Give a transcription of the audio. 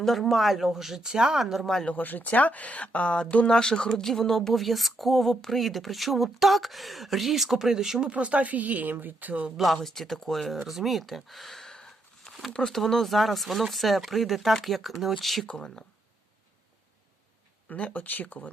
Нормального життя до наших родів воно обов'язково прийде. Причому так різко прийде, що ми просто офігіємо від благості такої, розумієте? Просто воно зараз, воно все прийде так, як неочікувано. Неочікувано.